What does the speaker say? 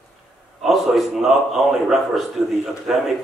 Also, it not only refers to the academic